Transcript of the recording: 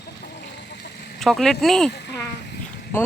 Chocolate नाही. मग.